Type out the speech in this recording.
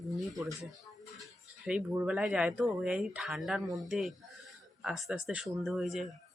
ঘুমিয়ে পড়েছে। সেই ভোরবেলায় যায় তো, এই ঠান্ডার মধ্যে আস্তে আস্তে সন্ধে হয়ে যায়।